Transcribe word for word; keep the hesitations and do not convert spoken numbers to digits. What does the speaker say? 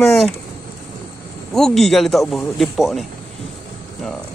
Rugi kali tak buh depok ni. Ha.